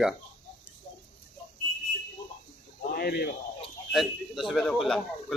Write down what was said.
10 रुपया दो खुला।